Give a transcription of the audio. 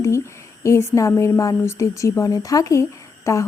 S নামের মানুষদের জীবনে থাকে।